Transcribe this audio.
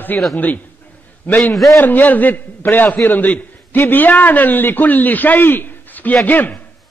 Errësirës në dritë. Me i nxjerr njerëzit prej errësirës në dritë. Tibjanen li kulli shej, spjegim.